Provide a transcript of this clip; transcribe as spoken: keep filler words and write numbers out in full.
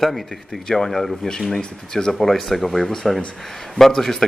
Tych, tych działań, ale również inne instytucje z Opola i z całego województwa, więc bardzo się z tego